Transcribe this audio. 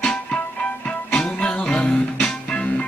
Умела.